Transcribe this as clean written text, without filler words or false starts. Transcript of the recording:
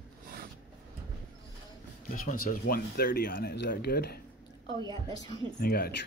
This one says 130 on it. Is that good? Oh yeah, this one's. You got a tree.